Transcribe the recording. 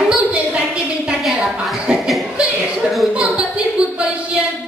Úgy nézel ki, mint egy elefánt. Teljesen úgy. Pont a cirkuszban is ilyen.